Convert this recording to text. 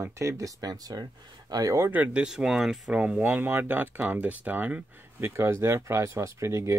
Tape dispenser. I ordered this one from Walmart.com this time because their price was pretty good.